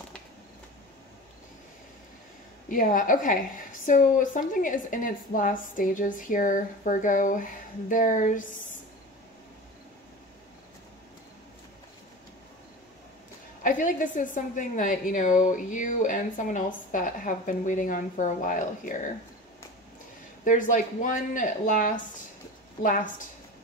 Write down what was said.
Yeah, okay. So something is in its last stages here, Virgo. I feel like this is something that, you know, you and someone else that have been waiting on for a while here. There's like one last